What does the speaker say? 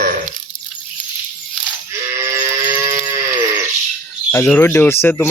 আজ রোদে উঠছে তো।